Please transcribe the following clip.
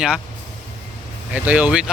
Niya. Ito yung with